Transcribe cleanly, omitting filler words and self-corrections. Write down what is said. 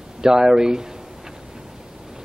Diary.